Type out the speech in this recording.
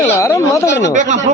ಆರಾಮ್ ಮಾತಾಡ್ರಿ ನೀವು.